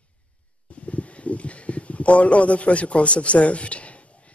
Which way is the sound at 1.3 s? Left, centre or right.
Left.